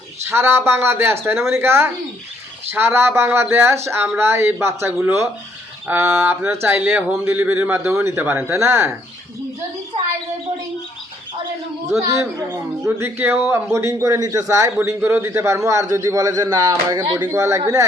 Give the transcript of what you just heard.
সারা বাংলাদেশ, তাই না মনিকা? সারা বাংলাদেশ আমরা এই বাচ্চাগুলো আপনারা চাইলে হোম ডেলিভারির মাধ্যমেও নিতে পারেন, তাই না? যদি চাই যে বোর্ডিং। যদি কেউ বোর্ডিং করে নিতে চায়, বোর্ডিং করেও দিতে পারবো। আর যদি বলে যে না, আমাকে বোর্ডিং করা লাগবে না।